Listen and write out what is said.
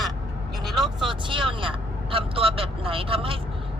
อยู่ในโลกโซเชียลเนี่ยทำตัวแบบไหนทำให้